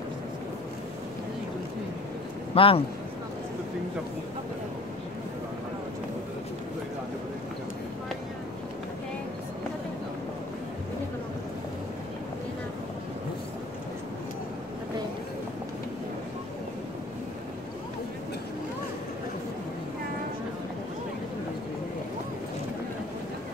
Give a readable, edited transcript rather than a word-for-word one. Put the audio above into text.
Mang.